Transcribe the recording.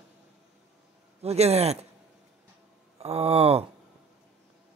Look at that. Oh.